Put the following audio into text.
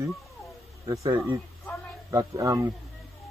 They say it that.